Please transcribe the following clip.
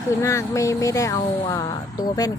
คือนาคไม่ได้เอาตัวแว่น